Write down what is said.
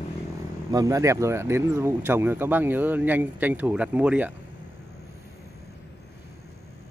Mầm đã đẹp rồi ạ, đến vụ trồng rồi các bác nhớ nhanh tranh thủ đặt mua đi ạ.